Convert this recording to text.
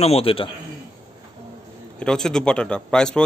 মধ্যে এটা হচ্ছে দুপাট্টাটা। প্রাইস পড়বে।